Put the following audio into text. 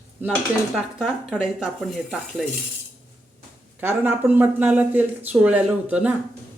ना तेल टाकता कढईत आपण हे टाकलंय, कारण आपण मटणाला तेल चोळलेलं होतं ना.